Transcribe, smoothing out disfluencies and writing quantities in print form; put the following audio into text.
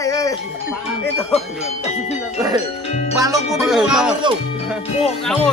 Itu. Malu kuning ngawur tuh. Oh, ngawur.